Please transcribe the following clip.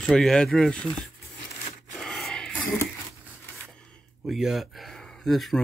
Show you addresses. We got this room.